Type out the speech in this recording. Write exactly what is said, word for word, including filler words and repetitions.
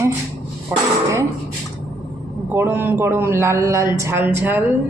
কড়াইতে গরম গরম লাল লাল ঝাল ঝাল।